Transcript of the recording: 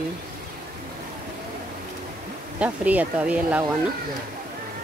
Está fría todavía el agua, ¿no?